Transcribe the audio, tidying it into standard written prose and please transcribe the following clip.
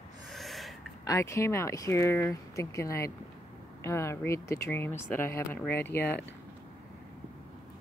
I came out here thinking I'd read the dreams that I haven't read yet.